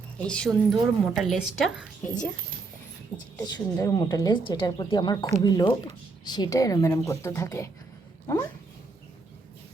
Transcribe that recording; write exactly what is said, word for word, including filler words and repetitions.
এই সুন্দর মোটা লেজটা, এই যে এই যে একটা সুন্দর মোটা লেজ, যেটার প্রতি আমার খুবই লোভ, সেটা এরম এরম করতে থাকে আমার।